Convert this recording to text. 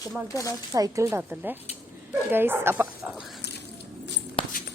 മക സൈക്കിളിന്റെ അകത്തല്ലേ ഗൈസ്. അപ്പം.